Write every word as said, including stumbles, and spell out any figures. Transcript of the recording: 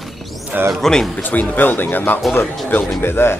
Uh, running between the building and that other building bit there.